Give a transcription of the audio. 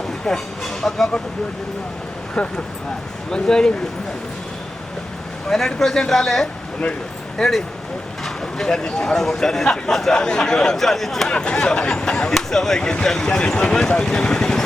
పద్మ కొట్టు. Minority president రాలే, AD?